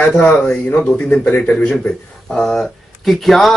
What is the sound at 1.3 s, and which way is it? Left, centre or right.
A man's voice, left.